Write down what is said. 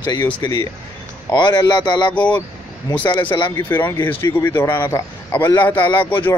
चाहिए उसके लिए। और अल्लाह ताला को मूसा अलैहिस्सलाम की फ़िरौन की हिस्ट्री को भी दोहराना था। अब अल्लाह ताला को जो।